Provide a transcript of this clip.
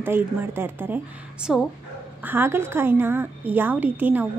ಇದು ಮಾಡ್ತಾ ಇರ್ತಾರೆ. ಸೊ ಹಾಗಲಕಾಯಿನ ಯಾವ ರೀತಿ ನಾವು